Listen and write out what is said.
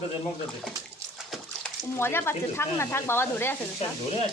মজা পাচ্ছে, থাক না থাক, বাবা ধরে আছে তো, থাক।